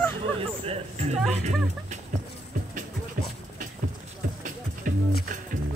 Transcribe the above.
Твоє серце.